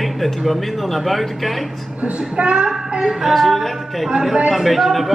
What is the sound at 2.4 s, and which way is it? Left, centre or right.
Speech, right.